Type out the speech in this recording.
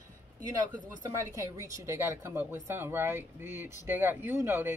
You know, because when somebody can't reach you, they got to come up with something, right, bitch? They got, you know, they